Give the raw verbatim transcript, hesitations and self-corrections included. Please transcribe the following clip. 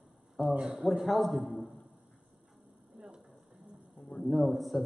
Uh, what do cows give you? Milk. No, it says.